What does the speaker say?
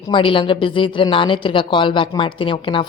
ಮಾಡಿಲ್ಲ ಅಂದರೆ, ಬ್ಯುಸಿ ಇದ್ದರೆ ನಾನೇ ತಿರ್ಗಾ ಕಾಲ್ ಬ್ಯಾಕ್ ಮಾಡ್ತೀನಿ, ಓಕೆನಾ?